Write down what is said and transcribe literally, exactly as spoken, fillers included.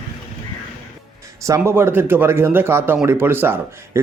சம்பவ இடத்திற்கு வருகின்ற காத்தான்குடி போலீசார்.